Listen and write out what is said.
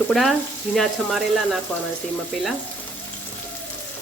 ટુકડા ઝીણા છમારેલા નાખવાના છે એમાં પહેલાં.